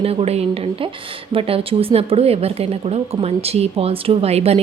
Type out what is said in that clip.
కూడా ఏంటంటే బట్ అవి చూసినప్పుడు ఎవరికైనా కూడా ఒక మంచి పాజిటివ్ వైబ్ అనేది.